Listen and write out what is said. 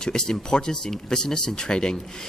To its importance in business and trading.